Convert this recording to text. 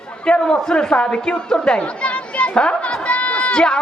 13 বছরের সাহাবী কি উত্তর দেয়? হ্যাঁ, যে।